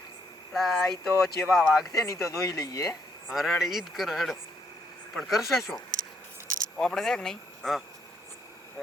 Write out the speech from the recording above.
ઈ તો ચેવા વાઘ છે ને ઈ તો જોઈ લઈએ. અરે ઈ જ કરો હેડો, પણ કરશે શું? આપણે છે કે નહીં? હા.